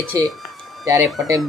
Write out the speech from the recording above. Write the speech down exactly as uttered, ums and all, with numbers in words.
છે. ત્યારે પટેલ.